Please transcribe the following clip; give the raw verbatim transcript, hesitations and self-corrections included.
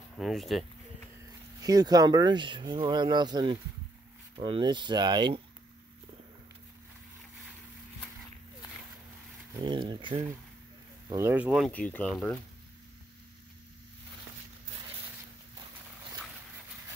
Here's the cucumbers. We don't have nothing on this side. Here's the tree. Well, there's one cucumber.